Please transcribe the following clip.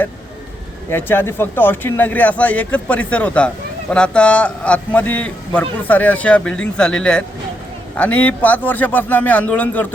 याच्या आधी फक्त ऑस्टिन नगरी असा एकच परिसर होता, पण आता आतमध्ये भरपूर सारे अशा बिल्डिंग्स आलेल्या आहेत आणि 5 वर्षापासून आम्ही आंदोलन करतो.